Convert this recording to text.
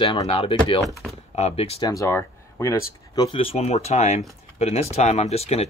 Stem are not a big deal. Big stems are. We're going to go through this one more time, but in this time I'm just going to